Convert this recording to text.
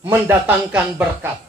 mendatangkan berkat.